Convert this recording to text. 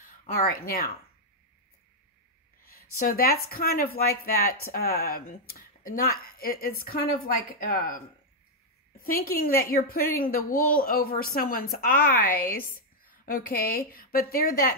All right, now, so that's kind of like that, it's kind of like thinking that you're putting the wool over someone's eyes, okay, but they're that